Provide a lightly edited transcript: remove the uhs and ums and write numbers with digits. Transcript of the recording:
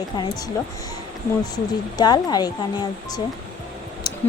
এখানে ছিল মুসুরির ডাল, আর এখানে হচ্ছে।